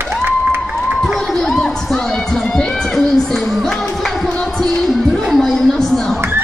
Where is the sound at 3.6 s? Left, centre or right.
Centre.